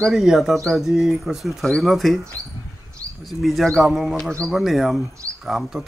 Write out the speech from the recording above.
કરી ગયા હતા તો હજી કશું થયું નથી. પછી બીજા ગામોમાં તો ખબર નહીં, આમ કામ તો.